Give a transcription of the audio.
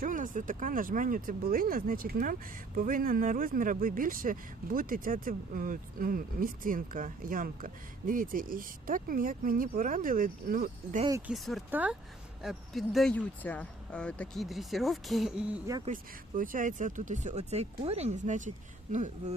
У нас така на жменю цибулина, значить, нам повинна на розмір аби більше бути ця, ну, місцинка, ямка. Дивіться, і так, як мені порадили, ну, деякі сорта піддаються такій дресировці, і якось, виходить, тут ось оцей корінь, значить, ну,